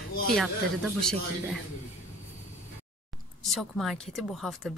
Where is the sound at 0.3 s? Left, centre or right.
Centre.